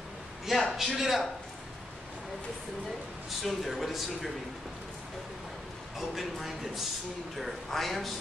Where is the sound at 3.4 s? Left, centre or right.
Centre.